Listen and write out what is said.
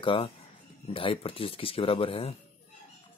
का 2.5% किसके बराबर है?